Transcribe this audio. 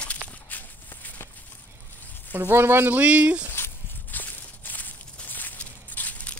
Want to run around the leaves?